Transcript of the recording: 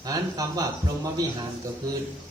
อันกำว่าพรหมวิหารก็คือ